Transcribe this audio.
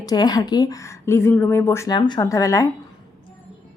আর কি লিভিং রুমে বসলাম সন্ধ্যাবেলায়।